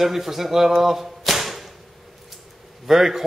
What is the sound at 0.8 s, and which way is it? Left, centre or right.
Whip, centre.